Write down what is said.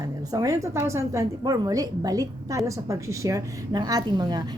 So ngayon 2024, muli, balik tayo sa pag-share ng ating mga